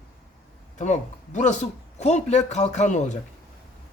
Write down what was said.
Tamam. Burası komple kalkan olacak.